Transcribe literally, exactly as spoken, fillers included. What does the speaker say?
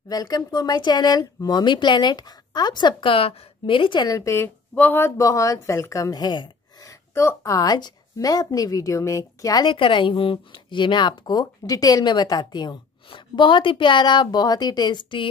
Welcome to my channel Mommy Planet. आप सबका मेरे चैनल पे बहुत बहुत welcome है। तो आज मैं अपनी वीडियो में क्या लेकर आई हूँ ये मैं आपको डिटेल में बताती हूँ। बहुत ही प्यारा, बहुत ही टेस्टी।